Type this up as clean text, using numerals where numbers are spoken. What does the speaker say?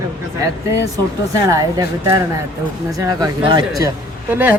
এতে ছোট্ট ছেঁড়া, এটা কইতে পারে না, এতে হুকনা ছেঁড়া কয় কি? আচ্ছা, তাহলে।